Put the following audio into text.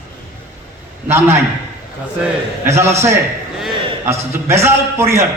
না নাই? ভেজাল আছে? আচ্ছা, তো ভেজাল পরিহার।